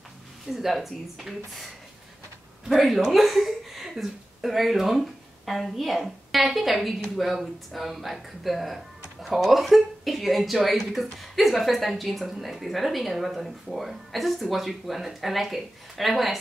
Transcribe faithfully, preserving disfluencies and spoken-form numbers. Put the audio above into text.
This is how it is. It's very long. It's very long, and yeah, I think I really did well with um like the haul. If you enjoyed, because this is my first time doing something like this. I don't think I've ever done it before. I just to watch people and I, I like it. I like when I